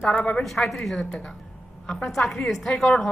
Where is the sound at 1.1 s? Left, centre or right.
Centre.